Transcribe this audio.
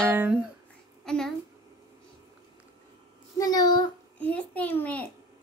Ano? Hello, his name is.